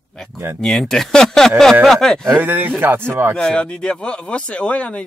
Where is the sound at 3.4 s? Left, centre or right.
Centre.